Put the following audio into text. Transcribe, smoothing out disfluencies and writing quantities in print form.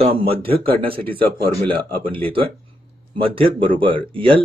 मध्यक काढण्यासाठीचा formula आपण लिहितोय. मध्यक बरोबर एल.